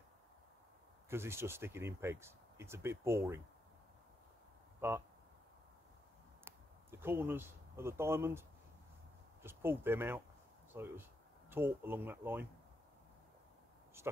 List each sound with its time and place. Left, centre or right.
1.1 s speech: centre
4.7 s speech: centre
6.4 s speech: centre